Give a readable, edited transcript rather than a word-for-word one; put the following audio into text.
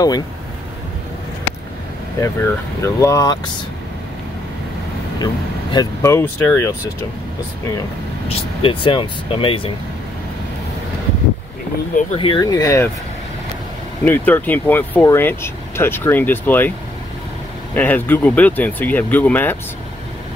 Going. You have your locks. Your has Bose stereo system. That's, you know, just, it sounds amazing. You move over here and you have new 13.4 inch touchscreen display, and it has Google built in, so you have Google Maps.